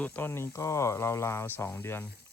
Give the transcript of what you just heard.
ต้นนี้ก็ราวๆ2 เดือน